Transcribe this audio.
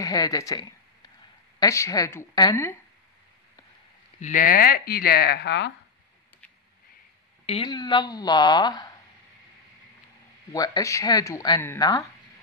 الشهادتين. أشهد أن لا إله إلا الله وأشهد أن.